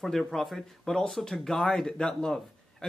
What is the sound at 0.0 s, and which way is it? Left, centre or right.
Speech, centre.